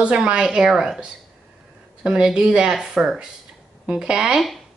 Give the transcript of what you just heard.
Those are my arrows. So I'm going to do that first, okay?